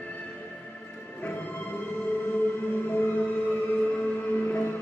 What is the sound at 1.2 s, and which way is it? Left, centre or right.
Music, left.